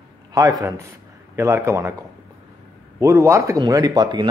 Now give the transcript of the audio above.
Hi friends, எல்லாருக்கும் வணக்கம். ஒரு வாரத்துக்கு முன்னாடி பார்த்தீங்கன்னா